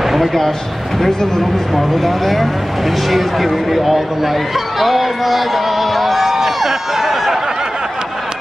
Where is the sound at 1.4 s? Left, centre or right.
Centre.